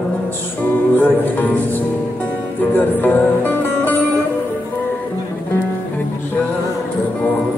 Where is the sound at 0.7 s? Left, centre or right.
Left.